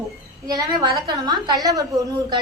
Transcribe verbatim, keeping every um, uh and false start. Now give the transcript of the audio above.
இது எல்லாமே வதக்கணுமா. கடலப்பருப்பு ஒரு நூறு.